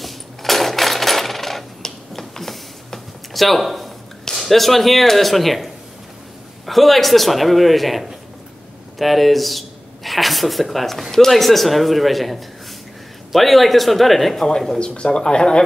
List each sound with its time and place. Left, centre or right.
0.0 s coin: centre
1.8 s a sound: centre
3.3 s speech: centre
14.8 s speech: left